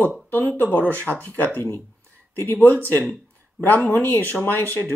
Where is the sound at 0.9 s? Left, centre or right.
Right.